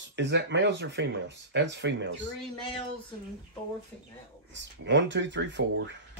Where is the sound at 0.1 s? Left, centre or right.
Right.